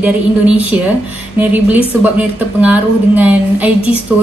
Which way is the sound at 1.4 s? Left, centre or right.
Centre.